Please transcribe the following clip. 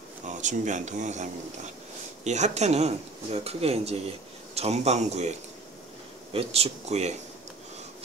준비한 동영상입니다. 이 하퇴는 우리가 크게 이제 이게 전방구획, 외측구획,